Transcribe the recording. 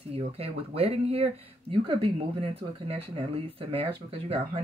To you, okay? With wedding here, you could be moving into a connection that leads to marriage because you got honey.